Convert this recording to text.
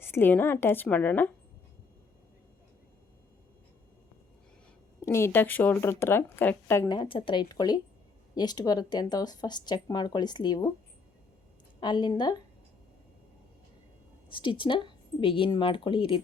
ಸ್ಲೀವ್ನ attach ಮಾಡೋಣ. ನೀಟಾಗಿ shoulder ಹತ್ರ ಕರೆಕ್ಟಾಗಿ ನ್ಯಾಚ್ ಹತ್ರ ಇಟ್ಕೊಳ್ಳಿ. ಎಷ್ಟು ಬರುತ್ತೆ ಅಂತ ಫಸ್ಟ್ ಚೆಕ್ ಮಾಡ್ಕೊಳ್ಳಿ ಸ್ಲೀವು. ಅಲ್ಲಿಂದ ಸ್ಟಿಚ್ನ ಬಿಗಿನ್ ಮಾಡ್ಕೊಳ್ಳಿ ಈ ರೀತಿ.